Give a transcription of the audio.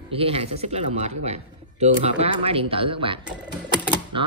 Khi hàng sản xuất rất là mệt các bạn. Trường hợp á, máy điện tử các bạn. Nó.